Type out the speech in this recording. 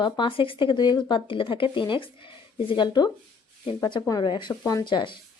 5 x থেকে 2 x বাদ দিলে থাকে 3 x is equal to 3 5 15, 150।